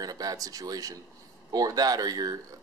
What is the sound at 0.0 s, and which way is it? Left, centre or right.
Speech, right.